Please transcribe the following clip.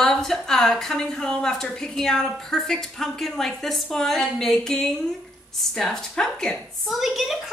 Loved coming home after picking out a perfect pumpkin like this one and making stuffed pumpkins. Will we get a